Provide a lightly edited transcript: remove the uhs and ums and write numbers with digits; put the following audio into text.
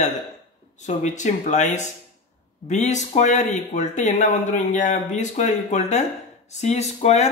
So which implies b square equal to என்ன வந்துடும் இங்கே? B square equal to c square.